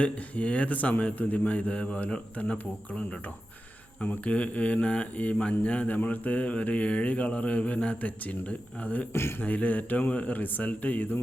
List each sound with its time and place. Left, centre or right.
0.0 s a man's voice: left